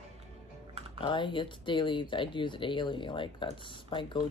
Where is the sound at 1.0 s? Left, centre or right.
Centre.